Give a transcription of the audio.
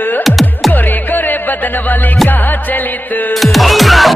गोरे गोरे बदन वाली कहाँ चली तू?